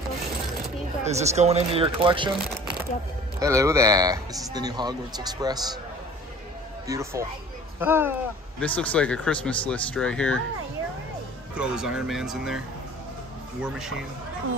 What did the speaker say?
Is this going into your collection? Yep. Hello there. This is the new Hogwarts Express. Beautiful. This looks like a Christmas list right here. Ah, you're right. Look at all those Iron Mans in there. War Machine.